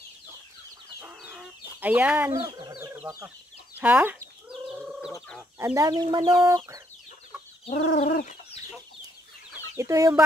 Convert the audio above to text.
Ayan. Ha? Ang daming manok. Ito yung